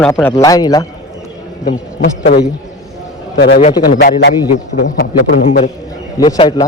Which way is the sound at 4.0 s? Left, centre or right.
Left.